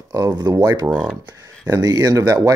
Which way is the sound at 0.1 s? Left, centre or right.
Right.